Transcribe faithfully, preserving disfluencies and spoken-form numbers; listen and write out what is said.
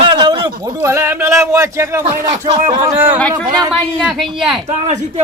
લવનું ફોડું હલે એમ હલે ઓય ચેકલા મારી નાખશે, ઓય કશું ના મારી નાખે યાર. તાણા સીતે.